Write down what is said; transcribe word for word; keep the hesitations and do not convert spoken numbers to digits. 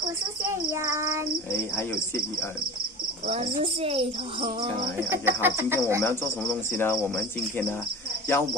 我是谢怡恩。哎，还有谢怡恩。我是谢雨桐。哎，OK，好，今天我们要做什么东西呢？我们今天呢要玩。